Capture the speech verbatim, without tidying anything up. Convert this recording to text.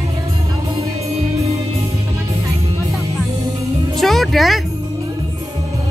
Sudah.